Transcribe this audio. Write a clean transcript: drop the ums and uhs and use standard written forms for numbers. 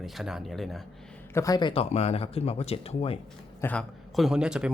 ขนาดนี้เลยนะ แล้วไพ่ใบต่อมานะครับขึ้นมาว่า7ถ้วยนะครับ คนคนนี้จะเป็น